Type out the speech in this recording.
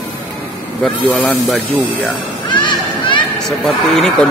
Berjualan baju ya. Seperti ini.